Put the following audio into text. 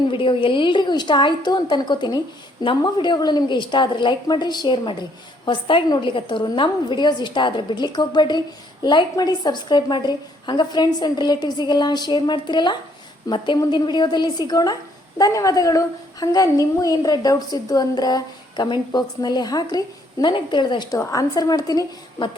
Video ಎಲ್ರಿಗೂ ಇಷ್ಟ ಆಯಿತು ಅಂತ ಅನ್ಕೋತೀನಿ. ನಮ್ಮ ವಿಡಿಯೋಗಳು ನಿಮಗೆ ಇಷ್ಟ ಆದರೆ ಲೈಕ್ ಮಾಡಿರಿ, ಶೇರ್ ಮಾಡಿರಿ. ಹೊಸದಾಗಿ ನೋಡ್ಲಿಕ್ಕತ್ತವರು ನಮ್ಮ ವಿಡಿಯೋಸ್ ಇಷ್ಟ ಆದರೆ ಬಿಡ್ಲಿಕ್ಕೆ ಹೋಗಬೇಡ್ರಿ, ಲೈಕ್ ಮಾಡಿ, ಸಬ್ಸ್ಕ್ರೈಬ್ ಮಾಡಿರಿ. ಹಂಗೆ ಫ್ರೆಂಡ್ಸ್ ಆ್ಯಂಡ್ ರಿಲೇಟಿವ್ಸಿಗೆಲ್ಲ ಶೇರ್ ಮಾಡ್ತೀರಲ್ಲ. ಮತ್ತೆ ಮುಂದಿನ ವಿಡಿಯೋದಲ್ಲಿ ಸಿಗೋಣ. ಧನ್ಯವಾದಗಳು. ಹಂಗೆ ನಿಮ್ಮ ಏನರ ಡೌಟ್ಸ್ ಇದ್ದು ಅಂದ್ರೆ ಕಮೆಂಟ್ ಬಾಕ್ಸ್ನಲ್ಲಿ ಹಾಕ್ರಿ, ನನಗೆ ತಿಳಿದಷ್ಟು ಆನ್ಸರ್ ಮಾಡ್ತೀನಿ. ಮತ್ತು.